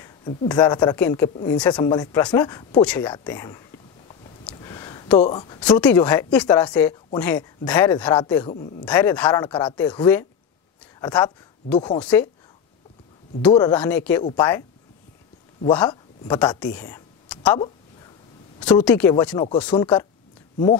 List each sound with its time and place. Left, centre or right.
0.3 s speech: centre
4.5 s a sound: centre
5.2 s speech: centre
5.8 s speech: centre
9.5 s speech: centre
13.5 s speech: centre
16.3 s speech: centre
18.9 s speech: centre